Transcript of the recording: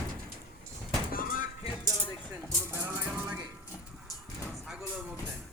তামাক ক্ষেত যারা দেখছেন, কোনো বেড়া লাগানো লাগে? ছাগলও মুখ দেয় না।